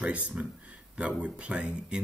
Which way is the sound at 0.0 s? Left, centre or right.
Centre.